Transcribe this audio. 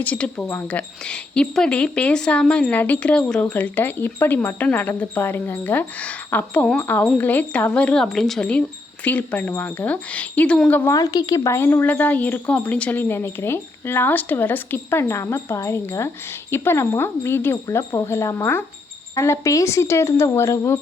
நடிச்சிட்டு போவாங்க. இப்படி பேசாமல் நடிக்கிற உறவுகள்கிட்ட இப்படி மட்டும் நடந்து பாருங்கங்க. அப்போ அவங்களே தவறு அப்படின்னு சொல்லி ஃபீல் பண்ணுவாங்க. இது உங்கள் வாழ்க்கைக்கு பயனுள்ளதாக இருக்கும் அப்படின்னு சொல்லி நினைக்கிறேன். லாஸ்ட் வர ஸ்கிப் பண்ணாமல் பாருங்கள். இப்போ நம்ம வீடியோக்குள்ளே போகலாமா? நல்லா பேசிகிட்டே இருந்த உறவு.